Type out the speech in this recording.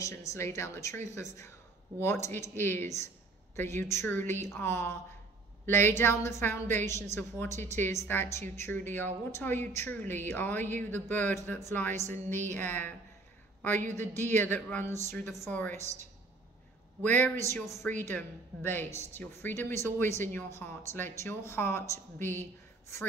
Lay down the truth of what it is that you truly are. Lay down the foundations of what it is that you truly are. What are you truly? Are you the bird that flies in the air? Are you the deer that runs through the forest? Where is your freedom based? Your freedom is always in your heart. Let your heart be free.